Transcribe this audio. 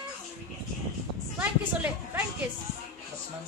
Flying kiss ulit. Flying kiss.